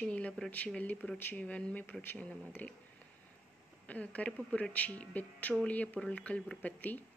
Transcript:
நீல புரட்சி, வெள்ளி புரட்சி, வெண்மை புரட்சி அந்த மாதிரி. கருப்பு புரட்சி பெட்ரோலிய பொருட்கள் உற்பத்தி.